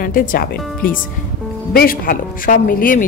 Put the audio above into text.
যাবেন প্লিজ, বেশ ভালো সব মিলিয়ে।